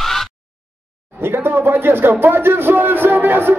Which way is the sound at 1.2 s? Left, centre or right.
Right.